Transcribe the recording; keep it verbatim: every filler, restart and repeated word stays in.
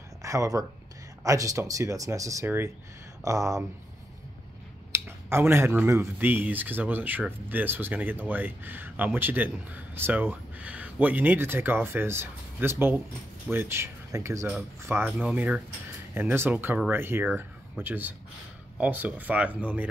However, I just don't see that's necessary. Um, I went ahead and removed these 'cause I wasn't sure if this was gonna get in the way, um, which it didn't. So what you need to take off is this bolt, which I think is a five millimeter, and this little cover right here, which is also a five millimeter.